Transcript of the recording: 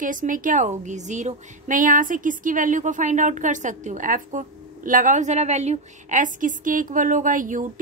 Case में क्या होगी? जीरो। मैं यहाँ से किसकी वैल्यू को फाइंड आउट कर सकती हूँ? एफ को। लगाओ जरा वैल्यू। एस किसके इक्वल होगा? UT।